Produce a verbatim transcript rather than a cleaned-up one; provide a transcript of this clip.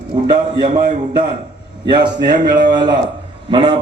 उड्डाण M I उड्डाण या स्नेह मेळाव्याला मना.